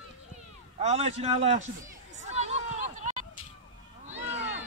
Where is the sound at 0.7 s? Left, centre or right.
Centre.